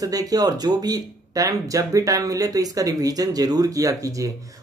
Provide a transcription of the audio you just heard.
देखिए, और जो भी टाइम, जब भी टाइम मिले तो इसका रिवीजन जरूर किया कीजिए।